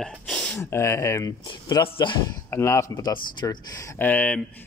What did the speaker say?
But I'm laughing, but that's the truth.